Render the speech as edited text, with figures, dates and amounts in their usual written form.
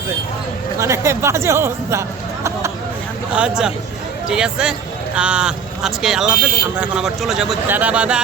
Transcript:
মানে বাজে অবস্থা। আচ্ছা ঠিক আছে, আজকে আল্লাহ হাফেজ, আমরা এখন আবার চলে যাবো। Tata, bye bye.